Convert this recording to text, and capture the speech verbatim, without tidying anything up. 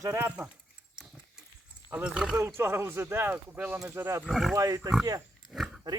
Жеребна. Але зробив вчора У З Д, а кобила не жеребна. Буває і таке.